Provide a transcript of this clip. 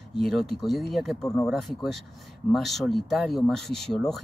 y erótico. Yo diría que pornográfico es más solitario, más fisiológico.